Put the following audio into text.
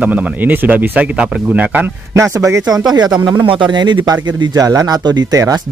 Teman-teman. Ini sudah bisa kita pergunakan. Nah, sebagai contoh ya teman-teman, motornya ini diparkir di jalan atau di teras.